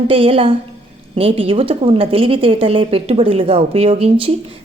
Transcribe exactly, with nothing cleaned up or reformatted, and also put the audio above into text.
అంటే ఎలా? నేటి యువతకు ఉన్న తెలివితేటలే పెట్టుబడులుగా ఉపయోగించి.